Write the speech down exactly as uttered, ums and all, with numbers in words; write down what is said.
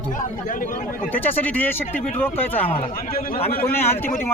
मग त्याच्यासाठी हे शक्तीपीठ रोखायचं आम्हाला. आम्ही कोणी हालतीमध्ये.